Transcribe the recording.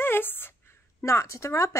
This, not the rubber.